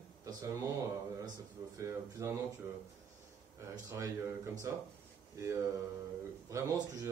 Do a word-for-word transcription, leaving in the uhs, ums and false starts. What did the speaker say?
Personnellement, euh, là, ça fait plus d'un an que euh, je travaille euh, comme ça. Et euh, vraiment, ce que j'ai